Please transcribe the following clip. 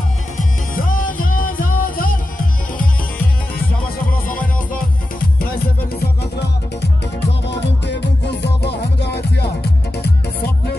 Can can can can. Şabaşa burası Sabay Nazlar. Ray Seferi Sakatra. Zava Buke Buku Zava hem davetiya. Saplıyor.